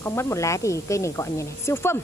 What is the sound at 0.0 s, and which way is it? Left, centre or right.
Speech, centre.